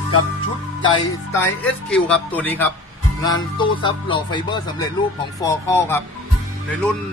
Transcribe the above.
กับชุดใหญ่สไตล์ SQ ครับตัวนี้ครับ งานตู้ sub หล่อไฟเบอร์สำเร็จรูปของ f o r c a l ครับ ในรุ่น